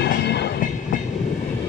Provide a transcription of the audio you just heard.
(no speech)